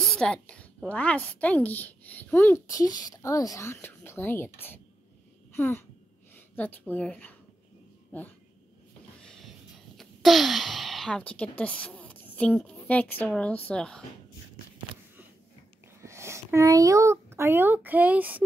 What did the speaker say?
That last thing, he won't teach us how to play it. Huh. That's weird. Have to get this thing fixed or else. Are you okay,